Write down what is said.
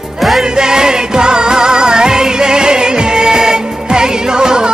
Ördek eylele.